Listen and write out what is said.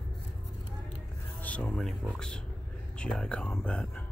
So many books. GI Combat.